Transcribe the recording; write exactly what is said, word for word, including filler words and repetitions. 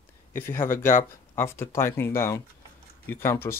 If you have a gap after tightening down, you can proceed.